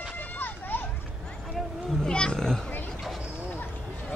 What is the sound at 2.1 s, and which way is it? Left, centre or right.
Children playing, centre.